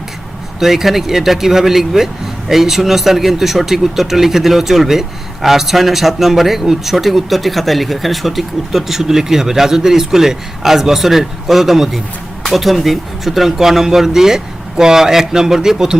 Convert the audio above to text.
তো এখানে এটা কিভাবে লিখবে? এই শূন্যস্থান কিন্তু সঠিক উত্তরটা লিখে দিলেও চলবে। আর 6 7 নম্বরে সঠিক উত্তরটি খাতায় লিখে, এখানে সঠিক উত্তরটি শুধু লিখলেই হবে। রাজুদের স্কুলে আজ বছরের কততম দিন? প্রথম দিন। সুতরাং ক নম্বর দিয়ে ক 1 নম্বর দিয়ে প্রথম।